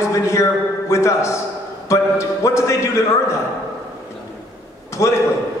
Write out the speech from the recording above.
Been here with us. But what did they do to earn that? Politically.